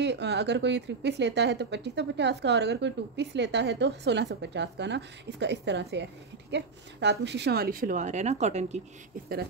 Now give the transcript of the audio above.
अगर कोई 3 पीस लेता है तो 2550 का, और अगर कोई 2 पीस लेता है तो 1650 का ना। इसका इस तरह से है, ठीक है। साथ में शीशों वाली शलवार है ना, कॉटन की, इस तरह।